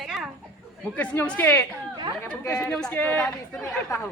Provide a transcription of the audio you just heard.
Muka senyum sikit. Muka senyum sikit.